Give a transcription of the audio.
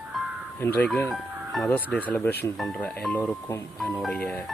இன்றைக்கு mother's day celebration பண்ணுற எல்லோருக்கும் என்னுடைய